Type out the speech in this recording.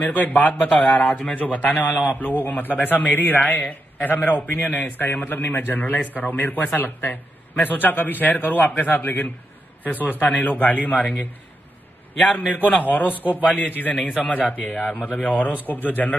मेरे को एक बात बताओ यार, आज मैं जो बताने वाला हूँ आप लोगों को, मतलब ऐसा मेरी राय है, ऐसा मेरा ओपिनियन है, इसका ये मतलब नहीं मैं जनरलाइज कर रहा हूँ, मेरे को ऐसा लगता है। मैं सोचा कभी शेयर करूँ आपके साथ, लेकिन फिर सोचता नहीं लोग गाली मारेंगे यार। मेरे को ना हॉरोस्कोप वाली ये चीजें नहीं समझ आती है यार, मतलब ये हॉरोस्कोप जो जनरल।